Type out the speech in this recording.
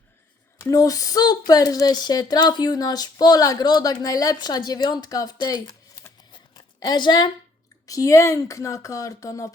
No super, że się trafił nasz Polak rodak, najlepsza dziewiątka w tej erze. Piękna karta, naprawdę.